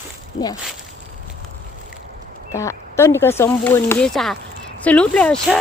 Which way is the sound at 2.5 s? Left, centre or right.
Centre.